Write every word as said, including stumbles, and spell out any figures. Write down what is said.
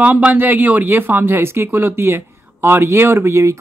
Form बन जाएगी और ये फॉर्म जो है इसके इक्वल होती है और ये और ये।